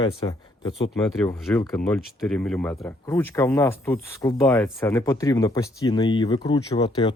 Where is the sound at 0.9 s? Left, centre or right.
Centre.